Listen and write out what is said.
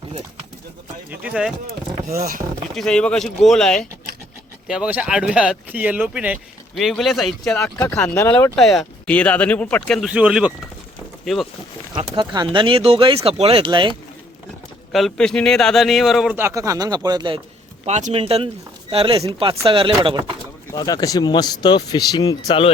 जिटीच आहे, जिटीच आहे. ही बघ अशी गोल आहे, त्या बघ अशा आडव्यात, ती येलो पिन आहे. वेगवेगळ्या साईजच्या. अख्खा खानदानाला वाटतं या. हे दादानी पण पटक्यान दुसरी वरली बघ. हे बघ, अख्खा खानदानी हे दोघाहीच खपोळा घेतला आहे. कल्पेशनी नाही, दादानी बरोबर अख्खा खानदान खपोळा घेतला आहे. 5 मिनिटां कारले असेल, पाच सहा कारले पटापट. बघा कशी मस्त फिशिंग चालू आहे.